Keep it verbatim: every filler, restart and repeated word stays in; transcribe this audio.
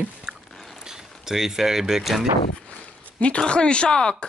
Drie very big candy. Niet terug in die zak.